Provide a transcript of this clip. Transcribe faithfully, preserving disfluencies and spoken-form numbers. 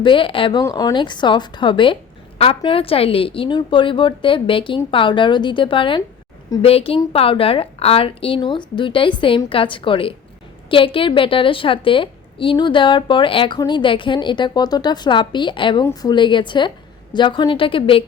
এবং অনেক সফট হবে। আপনারা চাইলে ইনুর পরিবর্তে বেকিং পাউডারও দিতে পারেন। বেকিং পাউডার আর ইনু দুইটাই সেম কাজ করে। কেকের ব্যাটারের সাথে ইনু দেওয়ার পর এখনই দেখেন এটা কতটা ফ্লাপি এবং ফুলে গেছে। যখন এটাকে বেক